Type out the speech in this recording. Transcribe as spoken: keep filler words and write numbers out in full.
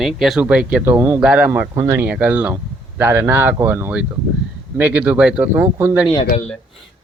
કેશુભાઈ કે તો હું ગારામાં ખૂંદણિયા કરી લઉં, તારે ના હાંકવાનું હોય તો. મેં કીધું ભાઈ તો તું ખૂંદણિયા કરી લે.